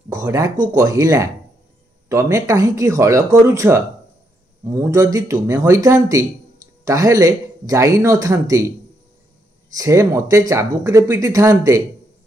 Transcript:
ଘୋଡ଼ାକୁ କହିଲା, ତମେ କାହିଁକି ହଳ କରୁଛ? ମୁଁ ଯଦି ତୁମେ ହୋଇଥାନ୍ତି, ତାହେଲେ ଯାଇ ନଥାନ୍ତି। ସେ ମୋତେ ଚାବୁକରେ ପିଟିଥାନ୍ତେ।